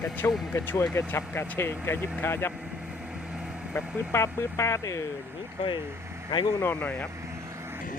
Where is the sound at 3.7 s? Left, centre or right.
Left.